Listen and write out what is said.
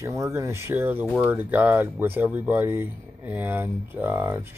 And we're going to share the Word of God with everybody and